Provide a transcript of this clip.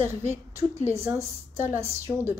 Observer toutes les installations de.